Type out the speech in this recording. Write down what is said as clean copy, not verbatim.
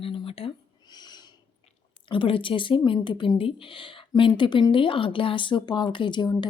అనమాట. ఇప్పుడు వచ్చేసి మెంతిపిండి ఆ గ్లాసు పావు కేజీ ఉంటుంది.